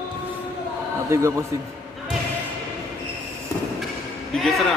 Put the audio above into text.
Nanti gue posting. Digeser.